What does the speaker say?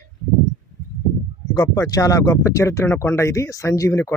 చాలా గొప్ప చరిత్ర ఉన్న కొండ ఇది, సంజీవిని కొండ.